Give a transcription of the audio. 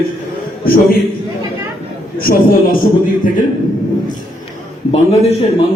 শহীদ সফল রাষ্ট্রপতি থেকে বাংলাদেশের মানুষ।